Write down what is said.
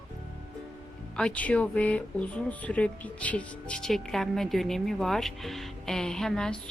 Açıyor ve uzun süre bir çiçeklenme dönemi var. Hemen.